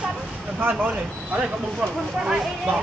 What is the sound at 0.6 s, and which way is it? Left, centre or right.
Speech, right.